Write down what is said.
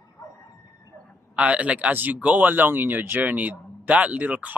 Like as you go along in your journey, that little